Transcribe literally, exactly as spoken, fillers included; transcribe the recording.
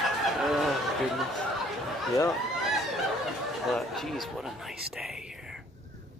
Oh, goodness. Yep. But, geez, what a nice day here.